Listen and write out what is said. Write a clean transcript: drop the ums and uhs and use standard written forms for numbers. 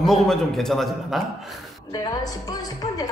먹으면 좀 괜찮아질라나? 내가 한 10분 뒤에.